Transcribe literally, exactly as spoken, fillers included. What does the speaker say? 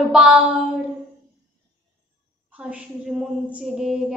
বার। ফাঁসির মঞ্চে গেয়ে।